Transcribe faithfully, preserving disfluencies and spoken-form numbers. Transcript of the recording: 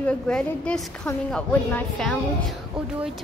Regretted this coming up with my family all the way to.